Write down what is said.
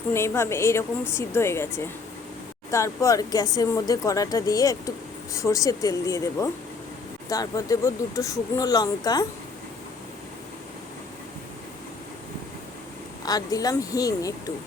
এইভাবে এইরকম সিদ্ধ হয়ে গেছে। তারপর গ্যাসের মধ্যে কড়াটা দিয়ে একটু সর্ষের তেল দিয়ে দেব। তারপর দেব দুটো শুকনো লঙ্কা, আর দিলাম হিং একটু।